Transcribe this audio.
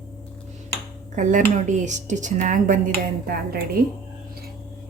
Colour ನೋಡಿ ಎಷ್ಟು ಚೆನ್ನಾಗಿ ಬಂದಿದೆ ಅಂತ ಆಲ್ರೆಡಿ.